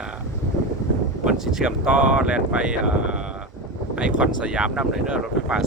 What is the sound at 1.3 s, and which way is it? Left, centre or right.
Speech, centre.